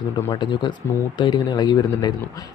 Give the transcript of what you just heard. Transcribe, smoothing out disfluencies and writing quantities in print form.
കേട്ടോ. മട്ടൻ ചുക്ക സ്മൂത്തായിട്ട് ഇങ്ങനെ ഇളകി വരുന്നുണ്ടായിരുന്നു.